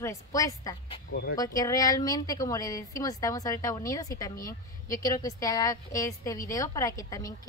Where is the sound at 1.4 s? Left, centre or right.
Centre.